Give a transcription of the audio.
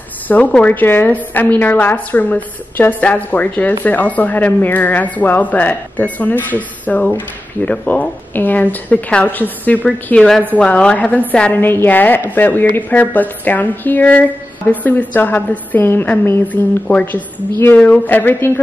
So gorgeous. I mean, our last room was just as gorgeous. It also had a mirror as well, but this one is just so beautiful. And the couch is super cute as well. I haven't sat in it yet, but we already put our books down here. Obviously, we still have the same amazing, gorgeous view. Everything from